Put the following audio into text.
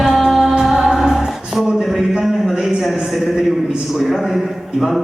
Слово для привітання надається секретарю міської ради Івану.